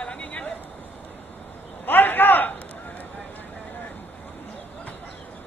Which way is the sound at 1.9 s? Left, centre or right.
Left.